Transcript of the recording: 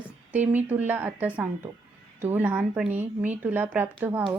ते मी तुला आता सांगतो. तू लहानपणी मी तुला प्राप्त व्हावं.